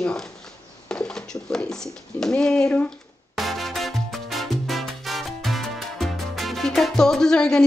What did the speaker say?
Ó. Deixa eu pôr esse aqui primeiro. Fica todos organizados.